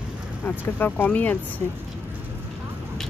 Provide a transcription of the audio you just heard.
আজকে তাও কমই আছে।